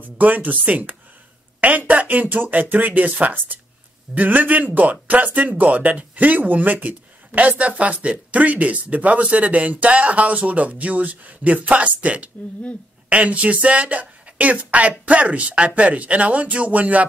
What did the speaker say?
Going to sink. Enter into a 3 days fast, believing God, trusting God that He will make it. Esther fasted 3 days. The Bible said that the entire household of Jews, they fasted. And she said, if I perish, I perish. And I want you, when you are